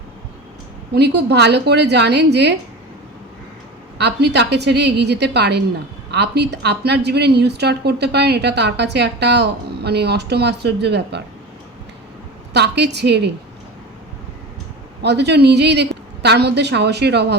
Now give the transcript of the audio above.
উনি খুব ভালো করে জানেন যে আপনি তাকে ছেড়ে এগিয়ে যেতে পারেন না। আপনি আপনার জীবনে নিউ স্টার্ট করতে পারেন, এটা তার কাছে একটা মানে অষ্টম আশ্চর্য ব্যাপার, তাকে ছেড়ে। অথচ নিজেই দেখুন তার মধ্যে সাহসের অভাব।